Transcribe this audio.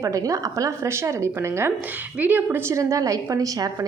பண்ணுறீங்களோ அப்போல்லாம் ஃப்ரெஷ்ஷாக ரெடி பண்ணுங்கள். வீடியோ பிடிச்சிருந்தா லைக் பண்ணி ஷேர் பண்ணி.